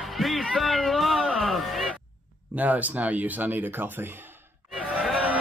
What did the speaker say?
Peace and love. No, it's no use. I need a coffee.